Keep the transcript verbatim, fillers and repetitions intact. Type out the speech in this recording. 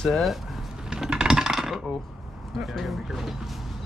Set. Uh-oh. Okay, I gotta be careful.